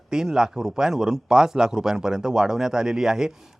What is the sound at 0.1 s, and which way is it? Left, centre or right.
Speech, centre.